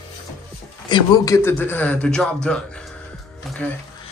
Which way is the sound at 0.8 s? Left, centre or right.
Centre.